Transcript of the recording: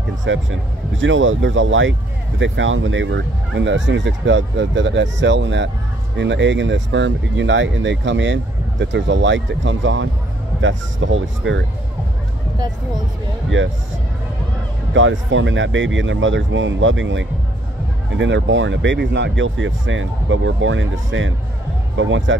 Conception. Did you know there's a light that they found as soon as that cell and that in the egg and the sperm unite and they come in, that there's a light that comes on? That's the Holy Spirit. That's the Holy Spirit? Yes. God is forming that baby in their mother's womb lovingly, and then they're born. A baby's not guilty of sin, but we're born into sin. But once that